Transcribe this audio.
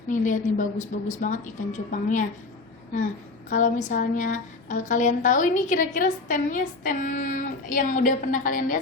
Nih lihat nih, bagus-bagus banget ikan cupangnya. Nah, kalau misalnya kalian tahu ini kira-kira standnya stand yang udah pernah kalian lihat.